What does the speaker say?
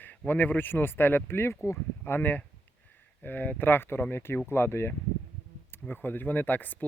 Вони вручну стелять плівку, а не трактором, який укладує. Виходить. Вони так.